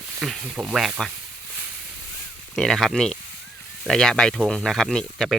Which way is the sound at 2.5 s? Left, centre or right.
Centre.